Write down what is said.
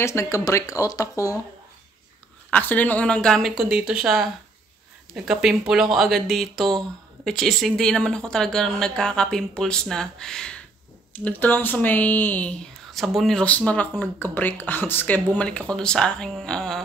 Guys, nagka-breakout ako. Actually, nung unang gamit ko dito siya, nagka-pimple ako agad dito. Which is, hindi naman ako talaga nagkaka-pimples na. Dito lang sa may sabon ni Rosmar ako nagka-breakouts. Kaya bumalik ako dun sa aking